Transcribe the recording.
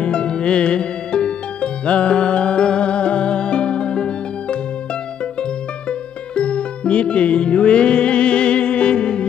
က နိတိနွေ။